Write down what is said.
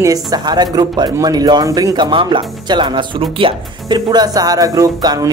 ने सहारा ग्रुप पर money laundering का मामला चलाना शुरू किया। फिर पूरा सहारा ग्रुप कानूनी।